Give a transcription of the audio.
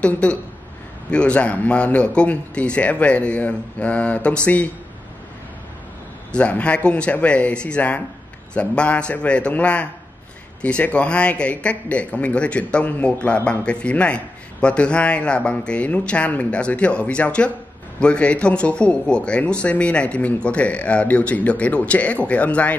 Tương tự, ví dụ giảm nửa cung thì sẽ về tông si, giảm hai cung sẽ về si giáng, giảm 3 sẽ về tông la. Thì sẽ có hai cái cách để mình có thể chuyển tông, một là bằng cái phím này và thứ hai là bằng cái nút chan mình đã giới thiệu ở video trước. Với cái thông số phụ của cái nút semi này thì mình có thể điều chỉnh được cái độ trễ của cái âm giai.